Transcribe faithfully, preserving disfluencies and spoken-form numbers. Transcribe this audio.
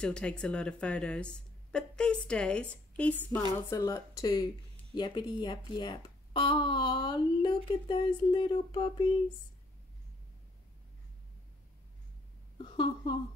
Still takes a lot of photos, but these days he smiles a lot too. Yappity yap yap. Oh, look at those little puppies. Oh.